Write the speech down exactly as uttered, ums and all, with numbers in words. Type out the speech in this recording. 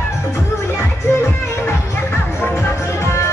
झूला झूलाए मैया अम्बा के।